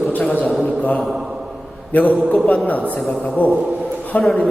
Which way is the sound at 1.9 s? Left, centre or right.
Left.